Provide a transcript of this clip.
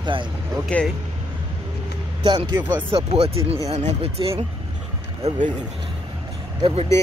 Time, okay? Thank you for supporting me and everything. Every day.